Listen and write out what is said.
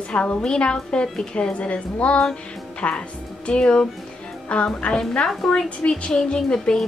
Halloween outfit because it is long past due. I am not going to be changing the baby.